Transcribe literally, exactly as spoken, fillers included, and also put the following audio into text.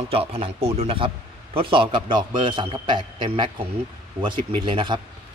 เจาะผนังปูนดูนะครับ ทดสอบกับดอกเบอร์สามทับแปดเต็มแม็กของหัว สิบ มิลเลยนะครับ